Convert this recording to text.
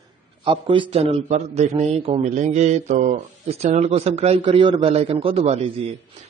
आपको इस चैनल पर देखने को मिलेंगे। तो इस चैनल को सब्सक्राइब करिए और बेल आइकन को दबा लीजिए।